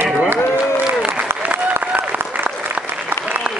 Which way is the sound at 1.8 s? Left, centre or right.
Right.